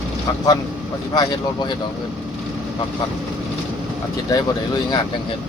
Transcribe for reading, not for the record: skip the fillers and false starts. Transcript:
พักผ่อนว่าสิพาเฮ็ดรถบ่เฮ็ดดอกอื่น พักผ่อน อาทิตย์ใดบ่ได้ลุยงานจังเฮ็ด